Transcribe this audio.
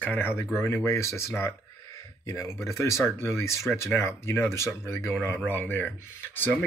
kind of how they grow anyway, so it's not, you know, but if they start really stretching out, you know there's something really going on wrong there. So I'm